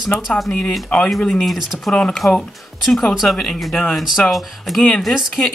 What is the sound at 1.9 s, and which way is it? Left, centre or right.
Speech, centre.